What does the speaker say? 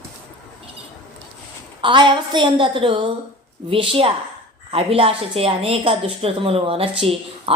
ఆ అవస్థ యందు అతడు విషయ అభిలాష చే అనేక దుష్కృతములు అనర్చి.